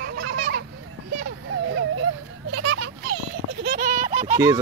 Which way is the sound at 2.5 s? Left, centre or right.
Right.